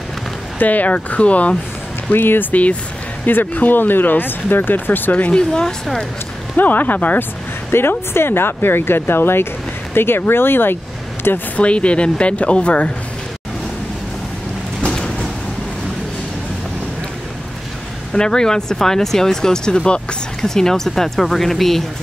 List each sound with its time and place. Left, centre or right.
0.6 s a woman's voice: left
2.1 s speech: left
2.5 s a woman's voice: left
3.3 s speech: left
5.3 s speech: centre
6.5 s speech: left
7.7 s speech: left
8.1 s speech: left
11.5 s a woman's voice: left
14.9 s a sound: centre
18.1 s speech: centre
20.4 s speech: centre